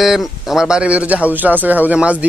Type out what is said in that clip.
আমার বাড়ির ভিতরে যে হাউসটা আছে ওই হাউসে মাছ দিব।